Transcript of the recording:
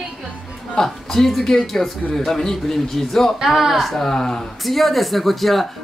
あ、チーズケーキを作るためにクリームチーズを買いました。次はですね、こちら。